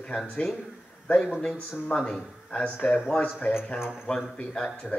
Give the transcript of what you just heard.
Canteen. They will need some money as their WisePay account won't be activated.